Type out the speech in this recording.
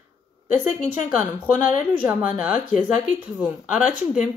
Տեսեք ինչ ենք անում, խոնարհելու ժամանակ եզակի թվում առաջին դեմքի